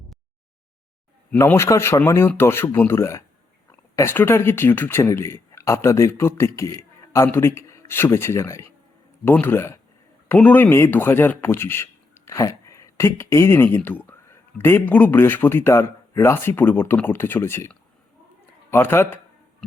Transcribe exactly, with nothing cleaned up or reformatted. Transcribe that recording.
নমস্কার সম্মানীয় দর্শক বন্ধুরা, অ্যাস্ট্রোটার্গেট ইউটিউব চ্যানেলে আপনাদের প্রত্যেককে আন্তরিক শুভেচ্ছা জানাই। বন্ধুরা, পনেরোই মে দু হাজার পঁচিশ, হ্যাঁ, ঠিক এই দিনই কিন্তু দেবগুরু বৃহস্পতি তার রাশি পরিবর্তন করতে চলেছে। অর্থাৎ।